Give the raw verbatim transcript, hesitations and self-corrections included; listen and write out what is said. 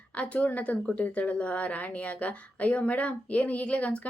ಆ ಚೂರ್ಣ ತಂದು ಕೊಟ್ಟಿರ್ತಾಳಲ್ಲ ರಾಣಿ. ಆಗ ಅಯ್ಯೋ ಮೇಡಮ್, ಏನು ಈಗಲೇ ಕನ್ಸ್ಕೊಂಡು.